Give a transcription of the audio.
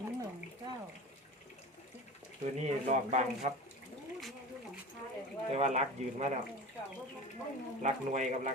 19 ตัวนี้หลอกบังครับ แต่ว่าลักยืนมาแล้ว ลักหน่วยกับลัก